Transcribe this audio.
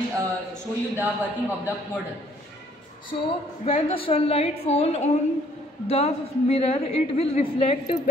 Show you the working of the model. So when the sunlight fall on the mirror, it will reflect.